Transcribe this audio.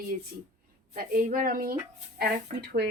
দিয়েছি। তা এইবার আমি আর এক পিঠ হয়ে।